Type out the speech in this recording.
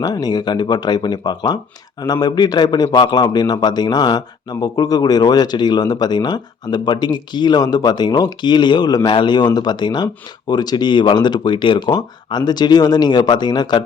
நீங்கள் கண்டிப்பாக ட்ரை பண்ணி பார்க்கலாம். நம்ம எப்படி ட்ரை பண்ணி பார்க்கலாம் அப்படின்னா பார்த்தீங்கன்னா, நம்ம கொடுக்கக்கூடிய ரோஜா செடிகள் வந்து பார்த்திங்கன்னா அந்த பட்டிங்கு கீழே வந்து பார்த்திங்கன்னா கீழேயோ இல்லை மேலேயோ வந்து பார்த்திங்கன்னா ஒரு செடி வளர்ந்துட்டு போயிட்டே இருக்கும். அந்த செடியை வந்து நீங்கள் பார்த்தீங்கன்னா கட்